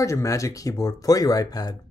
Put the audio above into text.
Your Magic Keyboard for your iPad.